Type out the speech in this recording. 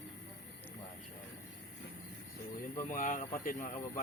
Mashallah. So, yun po mga kapatid, mga kababayan.